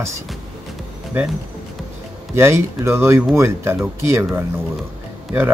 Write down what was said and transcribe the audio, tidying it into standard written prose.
Así, ¿ven? Y ahí lo doy vuelta, lo quiebro al nudo. Y ahora